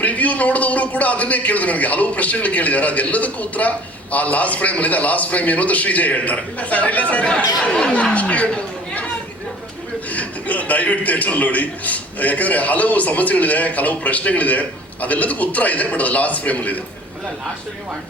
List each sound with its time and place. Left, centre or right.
0.0 s a man's voice: left
8.1 s speech: left
10.1 s a man's voice: left